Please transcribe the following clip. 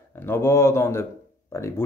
Mabodo deb haligi.